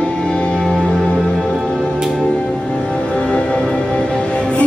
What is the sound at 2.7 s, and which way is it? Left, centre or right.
Music, left.